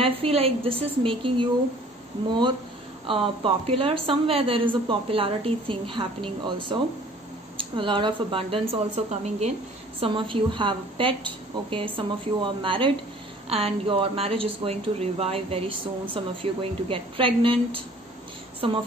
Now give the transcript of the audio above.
I feel like this is making you more popular. Somewhere there is a popularity thing happening also. A lot of abundance also coming in. Some of you have a pet, okay? Some of you are married and your marriage is going to revive very soon. Some of you are going to get pregnant. Some of